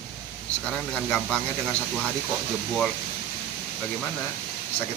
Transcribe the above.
Sekarang dengan gampangnya dengan satu hari kok jebol. Bagaimana? Sakit.